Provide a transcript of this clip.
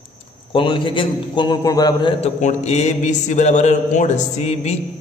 कौन कौन लिखेंगे, कौन कौन कोण बराबर है, तो कोण ABC बराबर है और कोण CB।